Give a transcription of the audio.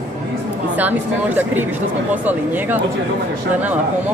I sami smo možda krivi što smo poslali njega da nama pomogne.